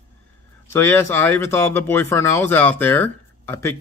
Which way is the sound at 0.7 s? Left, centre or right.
Centre.